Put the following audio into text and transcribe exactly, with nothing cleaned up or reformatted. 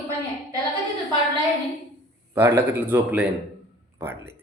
पण आहे. त्याला कधी ते पाडलाय नाही. पाडलं कसलं झोपलंय, पाडलंय.